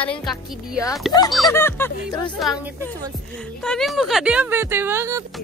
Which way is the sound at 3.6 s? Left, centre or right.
Centre.